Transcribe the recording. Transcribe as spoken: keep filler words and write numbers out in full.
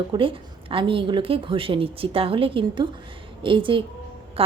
করে আমি এগুলোকে ঘষে নিচ্ছি, তাহলে কিন্তু এই যে।